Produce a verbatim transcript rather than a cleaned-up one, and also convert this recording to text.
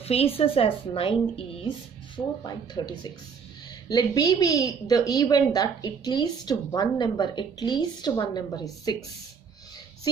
Faces as nine is four by thirty-six. Let B be the event that at least one number, at least one number is six.